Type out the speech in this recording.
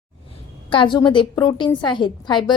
काजूमध्ये proteins आहेत, fibre.